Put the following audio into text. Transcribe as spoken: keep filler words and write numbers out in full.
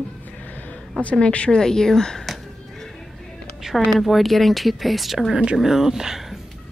Also make sure that you try and avoid getting toothpaste around your mouth.